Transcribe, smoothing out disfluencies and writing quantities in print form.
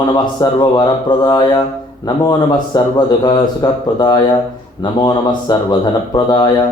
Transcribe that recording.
నమః సర్వవరప్రదాయ నమో నమః సర్వదుఃఖ సుఖప్రదాయ నమో నమః సర్వధనప్రదాయ.